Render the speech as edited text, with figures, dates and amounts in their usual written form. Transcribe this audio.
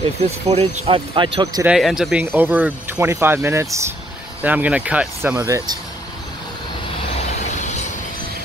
If this footage I took today ends up being over 25 minutes, then I'm gonna cut some of it.